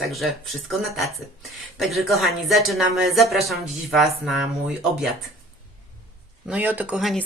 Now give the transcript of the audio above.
Także wszystko na tacy. Także kochani, zaczynamy. Zapraszam dziś Was na mój obiad. No i oto, kochani,